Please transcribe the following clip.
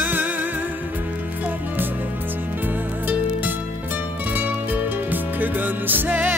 하려 했지만 그건.